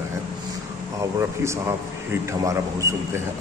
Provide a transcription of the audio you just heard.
है। और रफ़ी साहब हिट हमारा बहुत सुनते हैं।